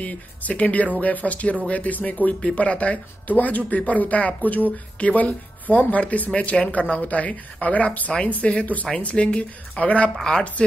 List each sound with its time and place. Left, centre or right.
0.0 s speech: left